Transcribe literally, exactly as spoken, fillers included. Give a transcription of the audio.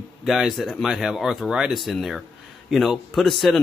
Guys that might have arthritis in there, you know, put a set of